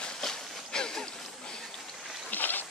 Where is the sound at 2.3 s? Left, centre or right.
Left.